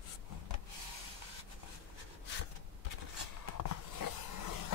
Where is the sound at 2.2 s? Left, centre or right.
Left.